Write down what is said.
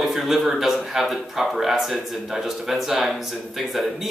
If your liver doesn't have the proper acids and digestive enzymes and things that it needs,